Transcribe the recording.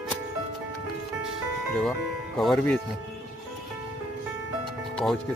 देखो कवर भी इसमें पाउच के।